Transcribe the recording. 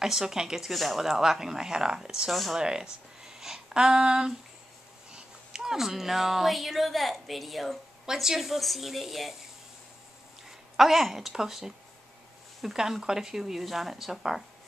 I still can't get through that without laughing my head off. It's so hilarious. I don't know. Wait, you know that video? What's your people seen it yet? Oh yeah, it's posted. We've gotten quite a few views on it so far.